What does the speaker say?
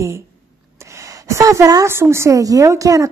Θα δράσουν σε Αιγαίο και